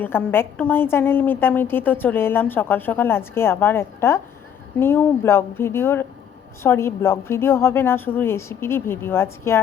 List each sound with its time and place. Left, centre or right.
0.0 s a woman's voice: centre